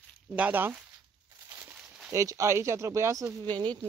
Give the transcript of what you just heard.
Da, da. Deci aici trebuia să fi venit.